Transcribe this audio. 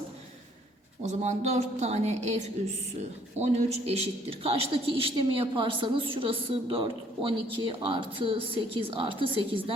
O zaman 4 tane f üssü 13 eşittir. Karşıdaki işlemi yaparsanız şurası 4, 12 artı 8 artı 8'den.